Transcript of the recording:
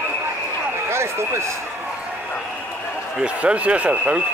Can't stop us. You're south here, sir, south.